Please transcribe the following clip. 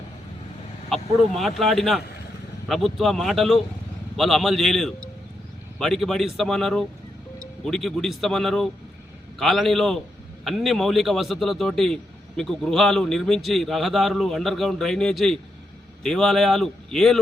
అప్పుడు మాట్లాడిన ప్రభుత్వ మాటలు వాళ్ళు అమలు చేయలేదు. బడికి బడి ఇస్తామన్నారు, గుడికి గుడి ఇస్తామన్నారు, కాలనీలో అన్ని మౌలిక వసతులతోటి మీకు గృహాలు నిర్మించి రహదారులు, under ground drainage, దేవాలయాలు ఏ.